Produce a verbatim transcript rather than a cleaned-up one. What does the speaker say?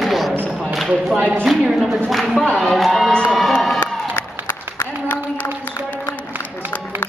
Is a five foot five junior, number twenty-five, Alyssa Hall. And rounding out the starting lineup for Saint